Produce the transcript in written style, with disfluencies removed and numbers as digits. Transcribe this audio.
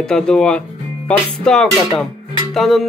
Это два. Подставка там. Та ну.